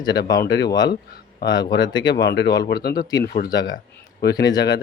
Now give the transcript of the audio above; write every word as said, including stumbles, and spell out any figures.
যেটা boundary wall, ঘরের থেকে বাউন্ডারি ওয়াল পর্যন্ত তিন ফুট জায়গা, ওইখানে জায়গা।